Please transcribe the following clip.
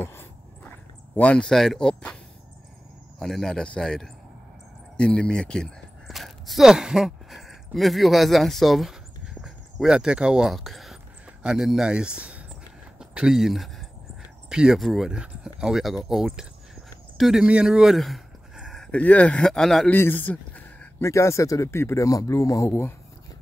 One side up and another side in the making. So, my viewers and sub, we are take a walk on the nice, clean, paved road, and we are go out to the main road. Yeah, and at least me can say to the people them at Blue Mahoe,